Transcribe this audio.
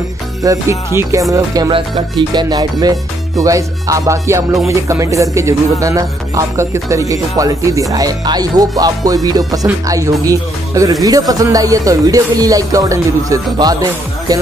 मतलब कि ठीक है, मतलब कैमरा इसका ठीक है नाइट में। तो गाइस आप बाकी आप लोग मुझे कमेंट करके ज़रूर बताना आपका किस तरीके की क्वालिटी दे रहा है। I hope आपको ये वीडियो पसंद आई होगी। अगर वीडियो पसंद आई है तो वीडियो के लिए लाइक का बटन जरूर से दबा दें। चैनल।